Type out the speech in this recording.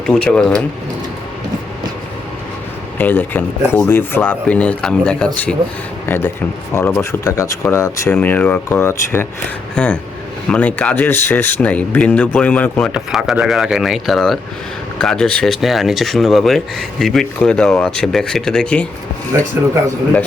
একটু উঁচা করে ধরেন। এই দেখেন, খুবই ফ্লাপিনেস আমি দেখাচ্ছি। এই দেখেন, অল ওভার সুতা কাজ করা আছে, মিরর ওয়ার্ক করা আছে। হ্যাঁ, মানে কাজের শেষ নেই, বিন্দু পরিমাণ কোনো একটা ফাঁকা জায়গা রাখে নাই তারা, কাজের শেষ নেই। আর নিচে সুন্দরভাবে রিপিট করে দেওয়া আছে। ব্যাক সাইডটা দেখি। ব্যাক সাইডেও কাজ হবে। ব্যাক।